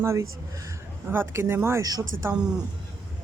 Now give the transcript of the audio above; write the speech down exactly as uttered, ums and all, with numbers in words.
Навіть гадки немає, що це там.